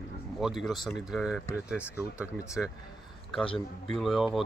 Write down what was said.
Odigrao sam i dve prijateljske utakmice. Kažem, bilo je ovo.